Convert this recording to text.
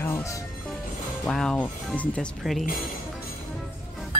House. Wow, isn't this pretty?